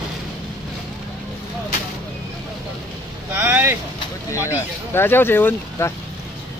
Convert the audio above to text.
来，来，叫结婚来。